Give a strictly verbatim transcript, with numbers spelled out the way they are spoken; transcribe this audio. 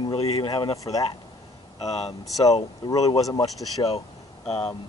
Really even have enough for that. Um, so there really wasn't much to show. Um,